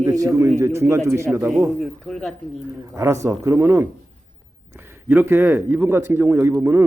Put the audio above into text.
근데 지금은 이제 중간 쪽이 심하다고? 여기 돌 같은 게 있는 거. 알았어. 그러면은 이렇게 이분 같은 경우 여기 보면은.